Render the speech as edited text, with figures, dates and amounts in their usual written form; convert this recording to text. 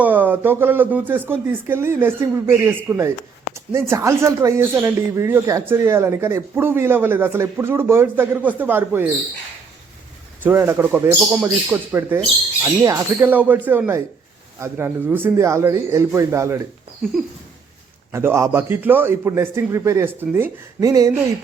తోకలలో దూచేసుకొని తీసుకెళ్ళి nesting prepare చేసుకున్నాయి. నేను చాలాసార్లు ట్రై చేశానండి ఈ వీడియో క్యాప్చర్ చేయాలని, కానీ ఎప్పుడూ వీలవ్వలేదు. అసలు ఎప్పుడు చూడు బర్డ్స్ దగ్గరకు వస్తే పారిపోయేవి. చూడండి, అక్కడ ఒక వేప కొమ్మ తీసుకొచ్చి పెడితే అన్ని ఆఫ్రికన్ లవ్ బర్డ్సే ఉన్నాయి. అది నన్ను చూసింది ఆల్రెడీ, వెళ్ళిపోయింది ఆల్రెడీ. అదో ఆ బకెట్లో ఇప్పుడు నెస్టింగ్ ప్రిపేర్ చేస్తుంది. నేను ఏందో ఈ